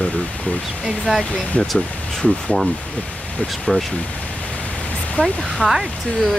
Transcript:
Better, of course. Exactly. That's a true form of expression. It's quite hard to do.